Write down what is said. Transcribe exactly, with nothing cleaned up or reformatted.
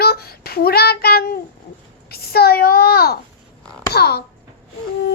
돌아갔어요. 퍽.